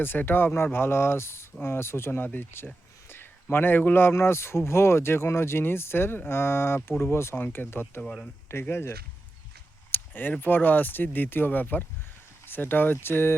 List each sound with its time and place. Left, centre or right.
0.0 s speech: left
0.5 s speech: left
4.1 s speech: left
7.3 s speech: left
9.9 s a sound: left
10.4 s speech: left